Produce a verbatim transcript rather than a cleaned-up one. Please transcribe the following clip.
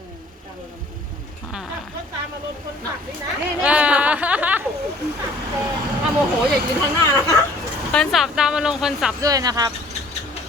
ตามอารมณ์คนสับ อ่า ก็ตามอารมณ์คนสับด้วยนะ เออ ถ้าโมโหอย่ายืนข้างหน้านะคะ คนสับตามอารมณ์คนสับด้วยนะครับ